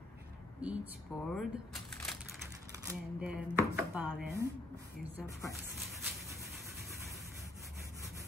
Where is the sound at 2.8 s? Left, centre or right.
Centre.